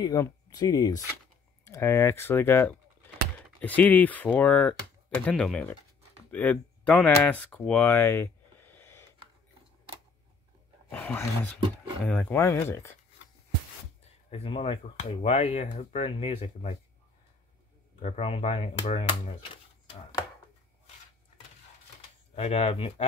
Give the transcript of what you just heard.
CDs. I actually got a CD for Nintendo music. Don't ask why. Why music? It's more like why you burn music and like, got a problem buying burning music. I